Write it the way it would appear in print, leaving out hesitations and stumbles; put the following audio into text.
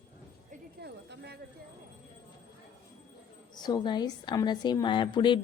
So guys, আমরা সেই মায়াপুরে।